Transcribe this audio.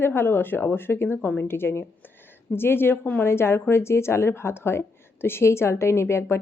ভালোবাসো অবশ্যই কিন্তু কমেন্টে জানিও। যে যেরকম মানে যার ঘরে যে চালের ভাত হয় তো সেই চালটাই নেবে এক বাটি।